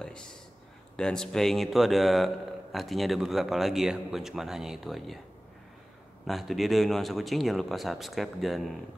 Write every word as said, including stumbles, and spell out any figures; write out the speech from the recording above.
Guys. Dan spraying itu ada artinya ada beberapa lagi ya, bukan cuma hanya itu aja. Nah, itu dia dari Nuansa Kucing. Jangan lupa subscribe dan